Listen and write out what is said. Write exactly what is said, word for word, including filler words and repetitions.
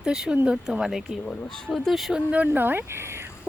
তো সুন্দর, তোমাদের কি বলবো, শুধু সুন্দর নয়।